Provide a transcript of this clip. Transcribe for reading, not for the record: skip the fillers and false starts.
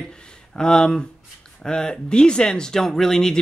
These ends don't really need to